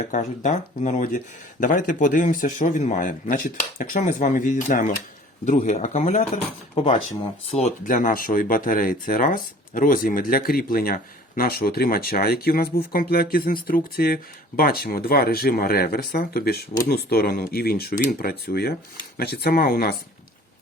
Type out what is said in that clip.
Кажуть, да, в народі. Давайте подивимося, що він має. Значить, якщо ми з вами від'єднаємо другий акумулятор, побачимо слот для нашої батареї, це раз, роз'єми для кріплення нашого тримача, який у нас був в комплекті з інструкцією. Бачимо два режима реверса, тобі ж в одну сторону і в іншу він працює. Значить, сама у нас